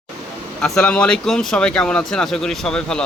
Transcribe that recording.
আসসালামু আলাইকুম, সবাই কেমন আছেন? আশা করি সবাই ভালো।